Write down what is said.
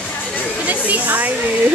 Behind you.